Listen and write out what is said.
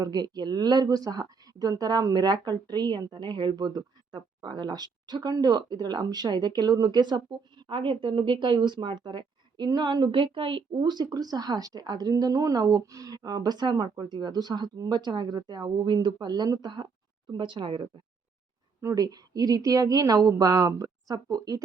ಎಲ್ಲರಿಗೂ ಸಹ ಇದೊಂಥರ ಮಿರಾಕಲ್ ಟ್ರೀ ಅಂತಲೇ ಹೇಳ್ಬೋದು, ತಪ್ಪಾಗಲ್ಲ. ಅಷ್ಟು ಕಂಡು ಇದರಲ್ಲಿ ಅಂಶ ಇದೆ. ಕೆಲವ್ರು ನುಗ್ಗೆ ಸೊಪ್ಪು ಹಾಗೆ ಇರ್ತದೆ, ನುಗ್ಗೆಕಾಯಿ ಯೂಸ್ ಮಾಡ್ತಾರೆ. ಇನ್ನು ಆ ನುಗ್ಗೆಕಾಯಿ ಹೂವು ಸಿಕ್ಕರೂ ಸಹ ಅಷ್ಟೇ, ಅದರಿಂದನೂ ನಾವು ಬಸ್ಸಾರು ಮಾಡ್ಕೊಳ್ತೀವಿ, ಅದು ಸಹ ತುಂಬ ಚೆನ್ನಾಗಿರುತ್ತೆ. ಆ ಹೂವಿಂದು ಪಲ್ಯನೂ ಸಹ ತುಂಬ ಚೆನ್ನಾಗಿರುತ್ತೆ. ನೋಡಿ, ಈ ರೀತಿಯಾಗಿ ನಾವು ಸೊಪ್ಪು ಈ.